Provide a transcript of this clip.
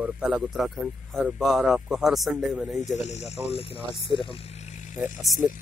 और पहला उत्तराखंड। हर बार आपको हर संडे में नई जगह ले जाता हूँ, लेकिन आज फिर हम हैं अस्मित।